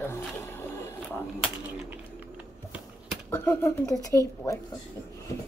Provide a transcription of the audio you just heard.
The tape went on me.